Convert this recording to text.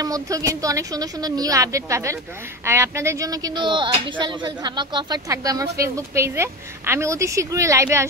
মধ্যেও কিন্তু অনেক সুন্দর সুন্দর নিউ আপডেট পাবেন। আর আপনাদের জন্য কিন্তু বিশাল বিশাল ধামাকা অফার থাকবে আমার ফেসবুক পেজে। আমি অতি শীঘ্রই লাইভে।